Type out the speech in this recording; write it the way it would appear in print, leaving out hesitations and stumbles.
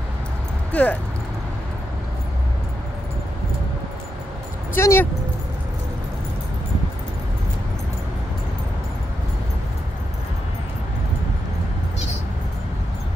Good. Junior.